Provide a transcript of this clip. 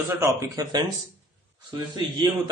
सा टॉपिक है फ्रेंड्स। सो दोस्तों ये होता